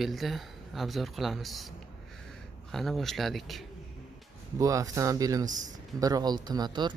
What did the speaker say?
Avtomobilni obzor qilamiz. Qani, boshladik. Bu avtomobilimiz 1.6 motor.